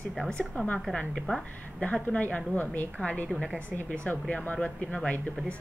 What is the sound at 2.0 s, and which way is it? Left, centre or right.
Speech, left.